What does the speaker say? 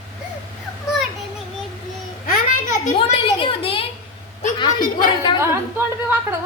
मोठीने घेतली. हा, नाही का, तीच मोठीने घेऊ दे. तीच म्हणली. तोंड बी वाकडं.